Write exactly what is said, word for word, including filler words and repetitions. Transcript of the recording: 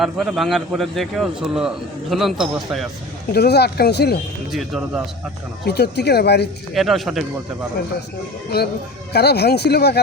তারপরে ভাঙার পরে দেখেও ঝুল ঝুলন্ত অবস্থায় আছে। দরজা আটকানো ছিল? জি, দরজা আটকানো ছিল। ভিতর থেকে না বাইরে থেকে? এটাও সঠিক বলতে পারবো না। মানে কারা ভাঙছিল বা কারা?